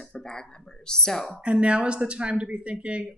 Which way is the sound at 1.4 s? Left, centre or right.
Right.